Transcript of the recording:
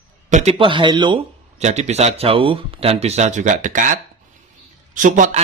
Bertipe high low, jadi bisa jauh dan bisa juga dekat. Support.